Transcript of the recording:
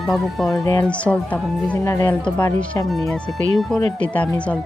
বাবু কর রেল চলতাম, আমি কইছি না, রেল তো বাড়ির সামনেই আছে। কই উপরেরটিতে আমি চলতাম।